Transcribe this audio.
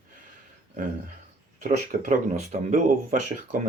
Troszkę prognoz tam było w waszych komentarzach.